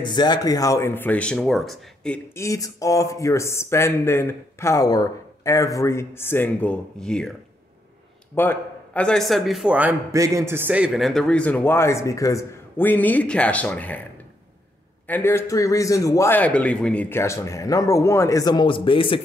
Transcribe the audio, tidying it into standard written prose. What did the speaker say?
Exactly how inflation works. It eats off your spending power every single year. But as I said before, I'm big into saving, and the reason why is because we need cash on hand. And there's three reasons why I believe we need cash on hand. Number one is the most basic